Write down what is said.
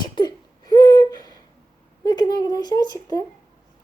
Çıktı. Bakın arkadaşlar, çıktı.